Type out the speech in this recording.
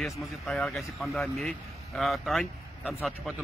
یَس منٛز یہِ تیار گژھِ 15 مئی تام، تَمہِ ساتہٕ چھُ پَتہٕ۔